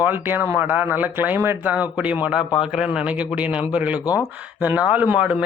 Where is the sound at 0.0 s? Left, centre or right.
Right.